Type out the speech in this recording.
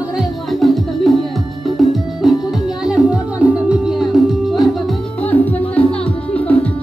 Rɛy wa duɔth kɛ mi jiääk. Kui̱ Kuoth Nhial ɛ duɔth kɛ mi jiääk. Kuäär bɛ ben, kuäär bɛ ben kɛ thaak kɛ kui̱ kɔn.